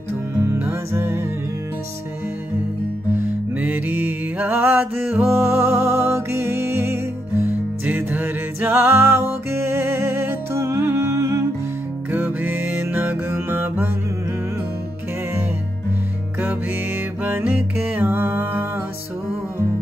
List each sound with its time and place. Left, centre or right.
0.4 s music: right
3.5 s music: right
7.8 s music: right
10.9 s humming: right
12.1 s music: right
17.2 s music: right